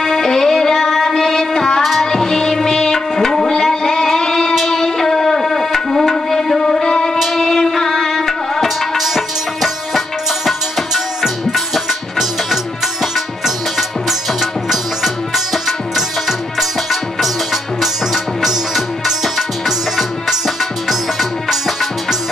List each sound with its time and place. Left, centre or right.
0.0 s music: centre
1.8 s music: centre
2.0 s music: centre
6.8 s music: centre
8.6 s music: centre
13.7 s music: centre
16.3 s music: centre